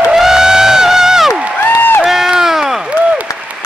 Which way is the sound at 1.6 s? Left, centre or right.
Left.